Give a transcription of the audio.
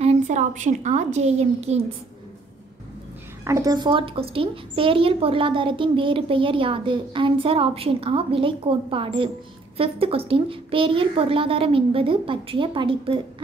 Answer option R JM Keynes. அடுத்தது fourth question, Ferial பொருளாதாரத்தின் வேறு பெயர் யாது? ஆன்சர் ஆப்ஷன் ஆ விலை கோட்பாடு. ஃபிஃப்த் கொஸ்டின், பேரியல் பொருளாதாரம் என்பது பற்றிய படிப்பு.